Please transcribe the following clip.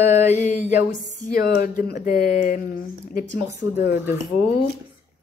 Il y a aussi des petits morceaux de veau.